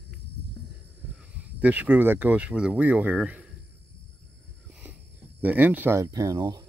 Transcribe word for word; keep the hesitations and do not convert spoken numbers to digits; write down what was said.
This screw that goes for the wheel here, the inside panel.